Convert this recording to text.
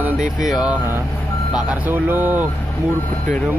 Nonton TV yo. Bakar Solo, muruk gede.